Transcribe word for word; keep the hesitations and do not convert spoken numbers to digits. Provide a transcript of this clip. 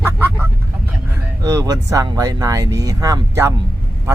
เขาเมียงมาเลย เออเพิ่นสั่งไว้นายนี้ห้ามจ้ำ